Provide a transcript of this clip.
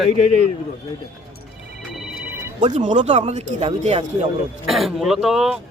বলছি, মূলত আপনাদের কি দাবিতে আজকে অবরোধ? মূলত।